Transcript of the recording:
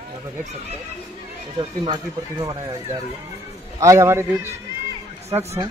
यहाँ पर देख सकते हैं सरस्वती माँ की प्रतिमा बनाई जा रही है। आज हमारे बीच एक शख्स हैं।